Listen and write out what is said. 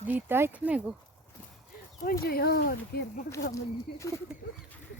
દી તાઈથ મેં ગો. કોણ જો યાર ઘેર ભગવા મંદી.